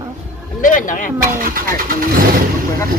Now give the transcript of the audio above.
มันลื่นเหรอไง ทำไม ใช่มันเหมือนกับ